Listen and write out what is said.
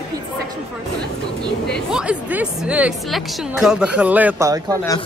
Pizza section first. So let's go eat this. What is this selection like? Called the khaleta. I call it a.